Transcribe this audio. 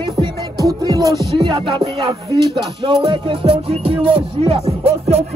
Nem com trilogia da minha vida. Não é questão de trilogia, ô seu.